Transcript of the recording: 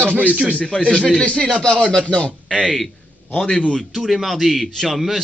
Je m'excuse et je vais te laisser la parole maintenant. Hey, rendez-vous tous les mardis sur.